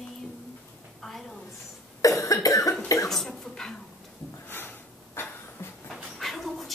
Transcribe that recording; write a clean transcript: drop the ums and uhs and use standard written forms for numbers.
Same idols, except for pound. I don't know what